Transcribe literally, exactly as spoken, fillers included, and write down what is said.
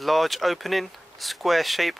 Large opening, square shape